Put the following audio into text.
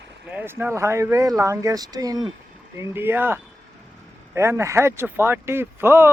National highway longest in India, NH 44.